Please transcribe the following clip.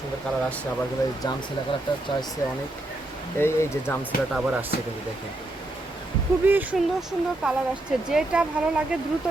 সুন্দর কালার আসছে। আবার কিন্তু এই জামশিলা কালারটা চাইছে অনেক। এই যে জামশিলাটা আবার আসছে কিন্তু দেখেন, খুবই সুন্দর সুন্দর কালার আসছে, যেটা ভালো লাগে দ্রুত।